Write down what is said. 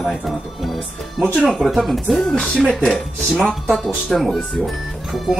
ないかなと思います。もちろんこれ多分全部閉めてしまったとしてもですよ、ここ